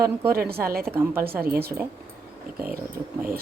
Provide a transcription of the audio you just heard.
అనుకో 2 సార్లు అయితే కంపల్సరీ చేసుడే. ఇక ఈరోజు ఉప్మా.